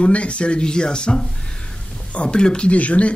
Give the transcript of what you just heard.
Journée s'est réduite à ça. Après le petit déjeuner,